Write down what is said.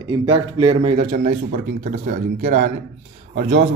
Impact player में इधर Chennai super king तरफ से अजिंक्य रहाणे और जॉस।